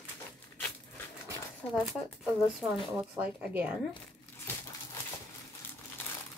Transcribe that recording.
So that's what this one looks like again.